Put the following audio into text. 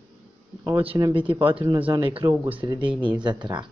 Ovo će nam biti potrebno za onaj krug u sredini i za traku.